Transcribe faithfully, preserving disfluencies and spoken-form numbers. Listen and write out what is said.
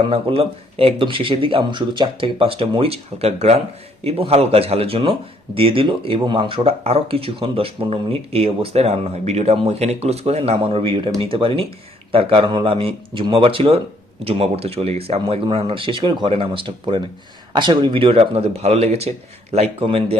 রান্না করলাম। একদম শেষের দিকে আম্মু শুধু চার থেকে পাঁচটা মরিচ হালকা গ্রান এবং হালকা ঝালের জন্য দিয়ে দিল এবং মাংসটা আরও কিছুক্ষণ দশ পনেরো মিনিট এই অবস্থায় রান্না হয়। ভিডিওটা আম্মু এখানে ক্লোজ করে নামানোর ভিডিওটা আমি নিতে পারিনি, তার কারণ হলো আমি জুম্মাবার ছিল, জুম্মা পড়তে চলে গেছি। আম্মু একদম রান্নাটা শেষ করে ঘরে নামাজটা পড়ে নেয়। আশা করি ভিডিওটা আপনাদের ভালো লেগেছে। লাইক কমেন্ট দিয়ে।